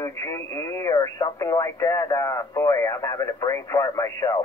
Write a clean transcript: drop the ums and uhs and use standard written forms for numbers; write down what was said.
WGE or something like that. Boy, I'm having a brain fart myself.